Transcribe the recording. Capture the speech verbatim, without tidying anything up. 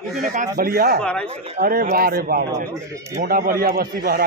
बलिया। अरे वाह रे वाह वाह, गोंडा बलिया बस्ती बहरा।